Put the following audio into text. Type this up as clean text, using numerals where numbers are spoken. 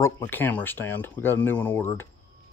Broke my camera stand. We got a new one ordered.